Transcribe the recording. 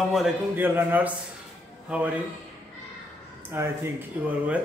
Assalamu alaikum, dear learners. How are you? I think you are well.